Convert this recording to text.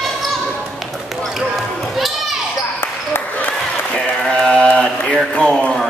Kara Deercorn.